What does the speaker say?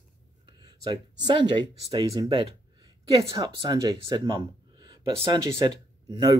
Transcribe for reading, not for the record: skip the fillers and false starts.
So Sanjay stays in bed. Get up, Sanjay, said Mum. But Sanjay said, no.